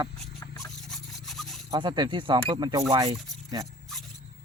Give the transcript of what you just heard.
พอ step ที่2ปุ๊บมันจะไวเนี่ย